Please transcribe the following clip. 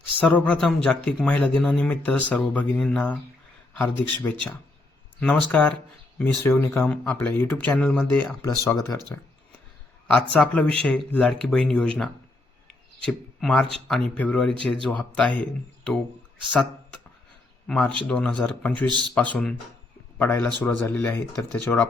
सर्वप्रथम जागतिक महिला दिनानिमित्त सर्व भगिनींना हार्दिक शुभेच्छा. नमस्कार, मी सुयोग निकम आपल्या यूट्यूब चॅनलमध्ये आपलं स्वागत करतो आहे. आजचा आपला विषय लाडकी बहीण योजना चे मार्च आणि फेब्रुवारीचे जो हप्ता आहे तो 7 मार्च 2025पासून पडायला सुरुवात झालेली आहे. तर त्याच्यावर.